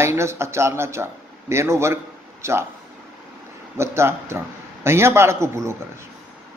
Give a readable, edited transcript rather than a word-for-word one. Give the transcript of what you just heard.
Minus આ ચારના ચાર, બેનો વર્ગ ચાર, વત્તા ત્રણ. અહીંયા બાળકો ભૂલો કરે છે.